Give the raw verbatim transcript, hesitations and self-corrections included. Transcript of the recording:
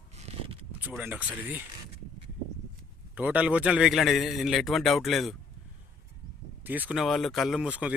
చూడండి ఒకసారి, ఇది total original vehicle అండి. దీనిలో ఎటువంటి డౌట్ లేదు. తీసుకునే వాళ్ళు కళ్ళు మూసుకొని.